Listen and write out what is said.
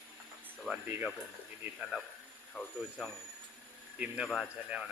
สวัสดีครับผมยินดีต้อนรับเข้าสู่ช่อง พิมพ์นภา Channel.